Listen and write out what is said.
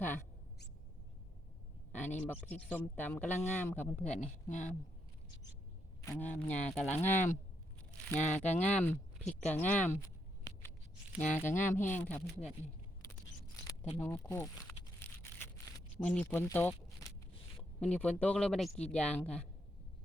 ค่ะ อันนี้บักพริกส้มตำกำลังงามค่ะเพื่อนๆนี่งาม ก็งามหญ้ากำลังงาม หญ้าก็งามพริกก็งาม หญ้าก็งามแห้งค่ะเพื่อนๆนี่ ตะโนโคก มื้อนี้ฝนตก มื้อนี้ฝนตกเลยไม่ได้กรีดยางค่ะ